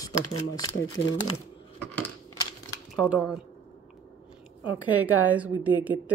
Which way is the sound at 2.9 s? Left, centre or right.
Centre.